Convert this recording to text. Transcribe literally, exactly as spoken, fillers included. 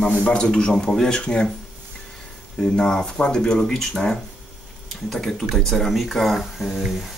Mamy bardzo dużą powierzchnię na wkłady biologiczne, tak jak tutaj ceramika.